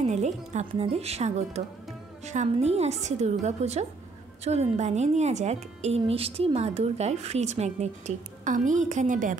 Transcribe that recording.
চ্যানেলে আপনাদের স্বাগত। সামনেই আসছে দুর্গাপুজো, চলুন বানিয়ে নেওয়া যাক এই মিষ্টি মা দুর্গার ফ্রিজ ম্যাগনেটটি। আমি এখানে